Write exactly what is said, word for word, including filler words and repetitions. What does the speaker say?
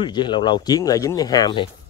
Chứ lâu lâu chiến lại dính cái ham thì.